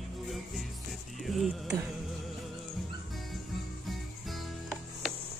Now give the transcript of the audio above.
Eita.